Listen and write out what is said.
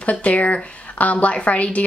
Put their Black Friday deal.